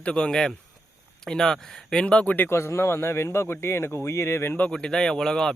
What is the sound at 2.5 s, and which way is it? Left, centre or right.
Speech, left.